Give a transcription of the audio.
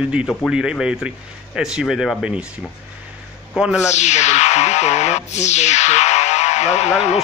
Il dito pulire i vetri e si vedeva benissimo. Con l'arrivo del silicone invece lo